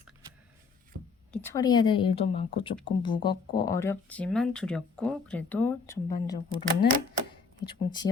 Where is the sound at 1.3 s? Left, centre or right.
Centre.